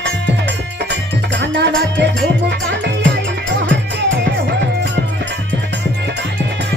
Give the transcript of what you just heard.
कानावा के झुमका ले आई तोहर के हो।